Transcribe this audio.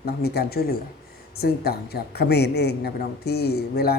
เนาะ มีการช่วยเหลือ ซึ่งต่างจากเขมรเองนะพี่น้อง ที่เวลา